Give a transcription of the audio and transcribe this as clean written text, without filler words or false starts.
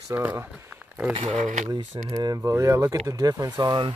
So there was no releasing him. But yeah, look at the difference on.